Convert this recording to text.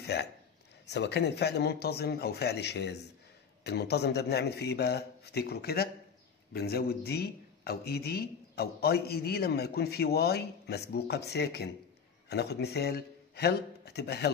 الفعل، سواء كان الفعل منتظم أو فعل شاذ. المنتظم ده بنعمل فيه إيه بقى؟ افتكروا كده، بنزود d أو ed أو ied لما يكون في y مسبوقة بساكن. هناخد مثال، help هتبقى help.